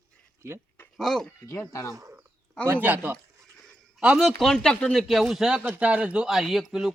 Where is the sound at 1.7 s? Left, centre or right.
Left.